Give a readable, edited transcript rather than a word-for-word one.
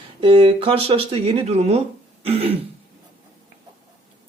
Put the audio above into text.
Karşılaştığı yeni durumu.